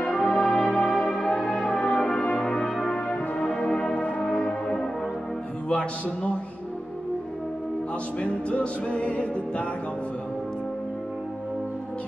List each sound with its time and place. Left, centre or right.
0.0 s music: centre
2.3 s brass instrument: centre
3.6 s music: centre
5.7 s music: left
8.2 s music: left